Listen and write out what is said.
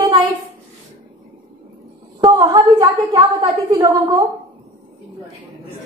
Nights. तो वहां भी जाके क्या बताती थी लोगों को?